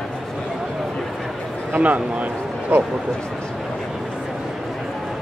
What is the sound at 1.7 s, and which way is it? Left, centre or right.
A man's voice, right.